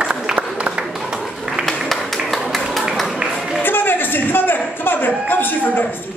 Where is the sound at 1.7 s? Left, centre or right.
Centre.